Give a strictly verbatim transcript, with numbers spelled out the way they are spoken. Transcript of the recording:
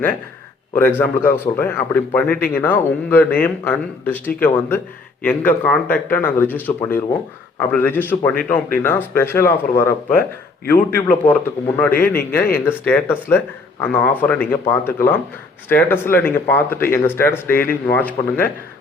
ஒரு எக்ஸாம்பிளுக்காக சொல்கிறேன். அப்படி பண்ணிட்டீங்கன்னா உங்கள் நேம் அண்ட் டிஸ்ட்ரிக்டை வந்து எங்கள் கான்டாக்டை நாங்கள் ரிஜிஸ்டர் பண்ணிடுவோம். அப்படி ரிஜிஸ்டர் பண்ணிட்டோம் அப்படின்னா ஸ்பெஷல் ஆஃபர் வரப்போ யூடியூப்பில் போகிறதுக்கு முன்னாடியே நீங்கள் எங்கள் ஸ்டேட்டஸில் அந்த ஆஃபரை நீங்கள் பார்த்துக்கலாம். ஸ்டேட்டஸில் நீங்கள் பார்த்துட்டு எங்கள் status daily watch பண்ணுங்கள்.